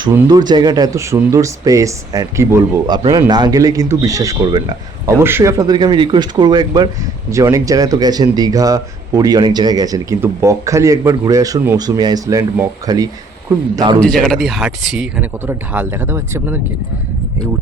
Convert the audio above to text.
সুন্দর জায়গাটা, এত সুন্দর স্পেস, আর কি বলবো, আপনারা না গেলে কিন্তু বিশ্বাস করবেন না। অবশ্যই আপনাদেরকে আমি রিকোয়েস্ট করবো একবার, যে অনেক জায়গায় তো গেছেন, দীঘা, পুরী অনেক জায়গায় গেছেন, কিন্তু বকখালি একবার ঘুরে আসুন। মৌসুমি আইল্যান্ড, মকখালি খুব দারুণ। যে জায়গাটা দিয়ে হাঁটছি এখানে কতটা ঢাল দেখাতে পাচ্ছি আপনাদেরকে। এই।